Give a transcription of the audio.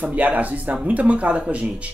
Familiar às vezes dá muita mancada com a gente.